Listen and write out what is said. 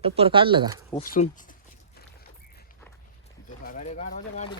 टप्पर काढलं का उपसून? गाडवाच्या गाडी.